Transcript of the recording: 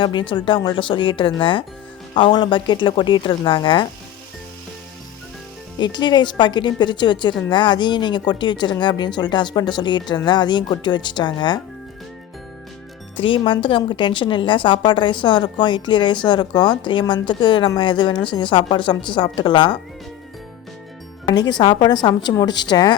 அப்படின்னு சொல்லிட்டு அவங்கள்ட்ட சொல்லிக்கிட்டு இருந்தேன். அவங்களும் பக்கெட்டில் கொட்டிகிட்டு இருந்தாங்க. இட்லி ரைஸ் பாக்கெட்டையும் பிரித்து வச்சுருந்தேன். அதையும் நீங்கள் கொட்டி வச்சுருங்க அப்படின்னு சொல்லிட்டு ஹஸ்பண்ட்டை சொல்லிக்கிட்டு இருந்தேன். அதையும் கொட்டி வச்சுட்டாங்க. 3 மந்த்துக்கு நமக்கு டென்ஷன் இல்லை. சாப்பாடு ரைஸும் இருக்கும், இட்லி ரைஸும் இருக்கும். 3 மந்த்துக்கு நம்ம எது வேணாலும் செஞ்சு சாப்பாடு சமைச்சு சாப்பிட்டுக்கலாம். அன்றைக்கி சாப்பாடும் சமைச்சு முடிச்சிட்டேன்.